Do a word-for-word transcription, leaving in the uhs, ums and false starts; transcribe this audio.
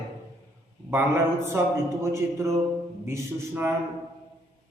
বাংলার উৎসব, ঋতুবৈচিত্র্য, বিশ্ব উষ্ণায়ন।